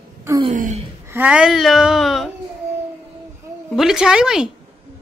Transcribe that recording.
Hello बोली छाई वही।